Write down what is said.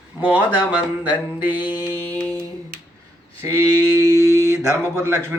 మోదమందండి. Shri Dharmapuri Lakshmi.